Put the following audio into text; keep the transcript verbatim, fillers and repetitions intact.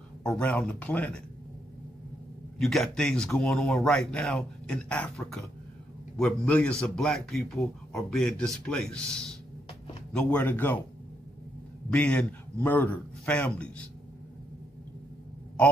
Around the planet. You got things going on right now in Africa where millions of black people are being displaced, nowhere to go, being murdered, families.